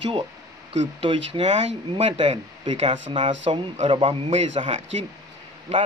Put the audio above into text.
ជកគឺផ្ទុយឆ្ងាយមែនទែនពីការស្នើសុំរបស់មេសហជីពដែល។